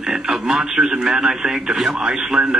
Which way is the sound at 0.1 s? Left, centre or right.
Centre.